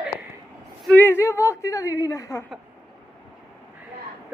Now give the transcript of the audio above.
শুয়ে শুয়ে বক্তৃতা দিবি না।